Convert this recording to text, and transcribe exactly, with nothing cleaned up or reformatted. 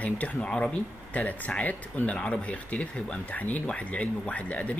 هيمتحنوا عربي ثلاث ساعات، قلنا العربي هيختلف، هيبقى امتحانين، واحد لعلمي وواحد لأدبي.